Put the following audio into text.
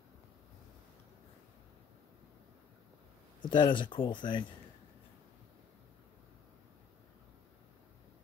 But that is a cool thing.